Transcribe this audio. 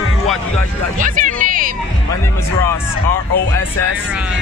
You got What's your name? My name is Ross. R-O-S-S.